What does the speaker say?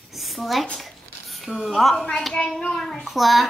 Slick, Slock, Cluck.